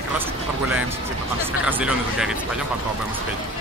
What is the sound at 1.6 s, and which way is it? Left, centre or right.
Speech, centre.